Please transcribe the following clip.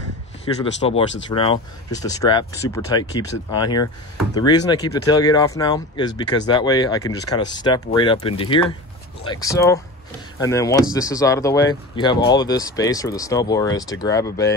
Here's where the snowblower sits for now. Just a strap, super tight, keeps it on here. The reason I keep the tailgate off now is because that way I can just kind of step right up into here, like so. And then once this is out of the way, you have all of this space where the snowblower is to grab a bag.